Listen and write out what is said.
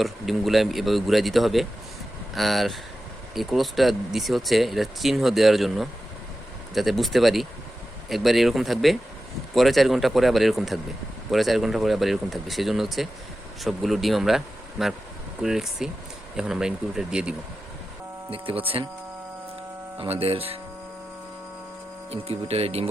ডিমগুলো এভাবে ঘুরাই দিতে হবে। আর এই ক্লোজটা দিছি হচ্ছে এটা চিহ্ন দেওয়ার জন্য, যাতে বুঝতে পারি। একবার এরকম থাকবে, পরে 4 ঘন্টা পরে আবার এরকম থাকবে, পরে 4 ঘন্টা পরে আবার এরকম থাকবে। সেজন্য হচ্ছে সবগুলো ডিম আমরা মার্ক করে রেখেছি। এখন আমরা ইনকিউবেটর দিয়ে দিব। দেখতে পাচ্ছেন আমাদের ইনকিউবেটরে ডিম।